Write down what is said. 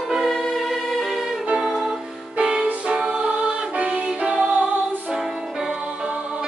为我，并说你告诉我。